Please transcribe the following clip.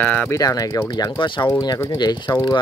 Bí đao này vẫn có sâu nha cô chú anh chị, sâu.